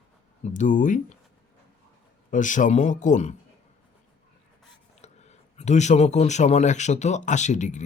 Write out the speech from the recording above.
দুই সমকোণ, দুই সমকোণ সমান 180 ডিগ্রি।